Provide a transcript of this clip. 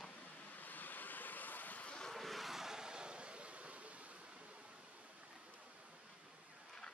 (no speech)